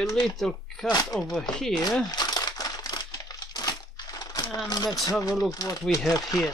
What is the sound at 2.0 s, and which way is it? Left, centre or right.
Crumpling, left.